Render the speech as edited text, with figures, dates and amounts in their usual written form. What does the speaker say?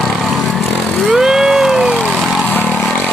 (no speech)